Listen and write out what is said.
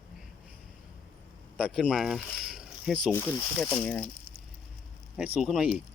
ตัดขึ้นมา ให้สูงขึ้นแค่ตรงนี้นะ ให้สูงขึ้นมาอีก